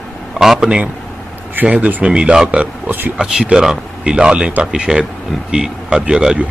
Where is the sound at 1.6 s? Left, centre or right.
Right.